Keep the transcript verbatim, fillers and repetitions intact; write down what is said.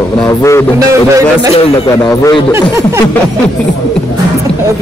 Na avoid. Una avoid. Reverse call nakuwa na avoid.